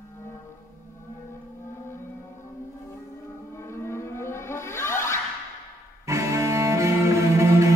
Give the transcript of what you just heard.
(no speech)